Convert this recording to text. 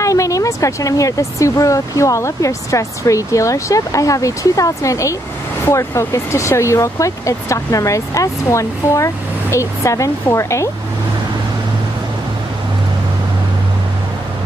Hi, my name is Gretchen. I'm here at the Subaru of Puyallup, your stress-free dealership. I have a 2008 Ford Focus to show you real quick. Its stock number is S14874A.